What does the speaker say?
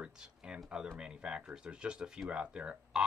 And other manufacturers. There's just a few out there.